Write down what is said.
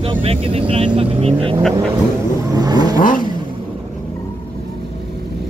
Go back and then try and fucking beat it.